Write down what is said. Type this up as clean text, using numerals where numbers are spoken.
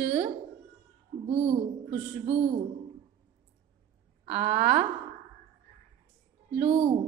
बू, खुशबू। आ लू।